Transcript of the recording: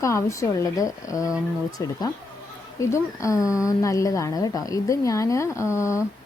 ആവശ്യമുള്ളത് മുറിച്ചെടുക്കാം. ഇതും നല്ലതാണ് കേട്ടോ. ഇത് ഞാൻ.